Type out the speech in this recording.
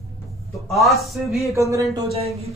तो आज से भी ये कंग्रेंट हो जाएंगी।